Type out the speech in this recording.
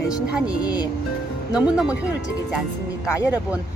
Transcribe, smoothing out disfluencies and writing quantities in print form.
변신하니 너무너무 효율적이지 않습니까? 여러분.